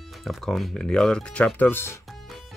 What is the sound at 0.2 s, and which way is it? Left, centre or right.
Speech, centre.